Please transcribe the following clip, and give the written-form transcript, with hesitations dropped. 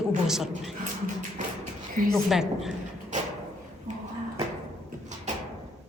อุโบสถ Look back.